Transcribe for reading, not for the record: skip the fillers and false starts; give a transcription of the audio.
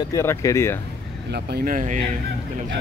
Tierra querida. En la página de la.